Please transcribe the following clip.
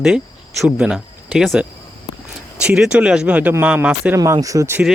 ছুটবে না, ঠিক আছে? ছিঁড়ে চলে আসবে হয়তো, মাছের মাংস ছিঁড়ে।